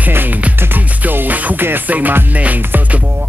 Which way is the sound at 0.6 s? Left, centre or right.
Right.